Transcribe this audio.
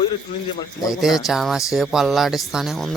అయితే చాలా సేపు అల్లాడిస్తానే ఉంది.